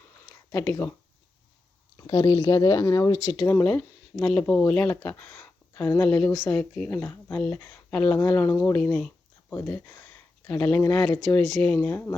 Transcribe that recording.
തട്ടിക്കോ. കറിയിലേക്ക് അത് അങ്ങനെ ഒഴിച്ചിട്ട് നമ്മൾ നല്ലപോലെ ഇളക്കുക. കാരണം നല്ല ലൂസാക്കി കണ്ടോ, നല്ല വെള്ളം നല്ലോണം കൂടിയെന്നേ. അപ്പോൾ ഇത് കടല ഇങ്ങനെ അരച്ചൊഴിച്ച് കഴിഞ്ഞാൽ.